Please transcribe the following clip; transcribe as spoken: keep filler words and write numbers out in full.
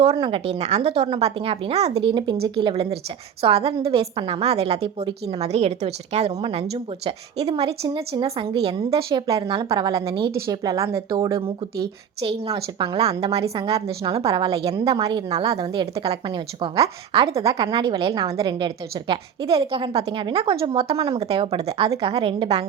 தோரணம் கட்டியிருந்தேன். அந்த தோரணம் பார்த்தீங்க அப்படின்னா திடீர்னு பிஞ்சு கீழே விழுந்துருச்சு. ஸோ அதை வந்து வேஸ்ட் பண்ணாமல் அதை எல்லாத்தையும் பொறுக்கி இந்த மாதிரி எடுத்து வச்சிருக்கேன். அது ரொம்ப நஞ்சும் போச்சு. இது மாதிரி சின்ன சின்ன சங்கு எந்த ஷேப்பில் இருந்தாலும் பரவாயில்ல, அந்த நீட்டு ஷேப்லலாம் அந்த தோடு மூக்குத்தி செயின்லாம் வச்சுருப்பாங்களா, அந்த மாதிரி சங்காக இருந்துச்சுனாலும் பரவாயில்ல, எந்த மாதிரி இருந்தாலும் அதை வந்து எடுத்து கலெக்ட் பண்ணி வச்சுக்கோங்க. அடுத்ததாக கண்ணாடி வளையல் நான் வந்து ரெண்டு எடுத்து வச்சிருக்கேன். இது எதுக்காகன்னு பார்த்தீங்க அப்படின்னா கொஞ்சம் மொத்தமாக நமக்கு தேவைப்படுது, அதுக்காக ரெண்டு பேங்கிள்.